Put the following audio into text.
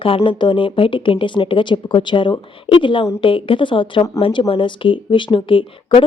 కారణంతోనే బయటికి గెంటేసినట్టుగా చెప్పుకొచ్చారు. ఇదిలా ఉంటే గత సంవత్సరం మంచు మనోజ్కి విష్ణుకి గొడవ.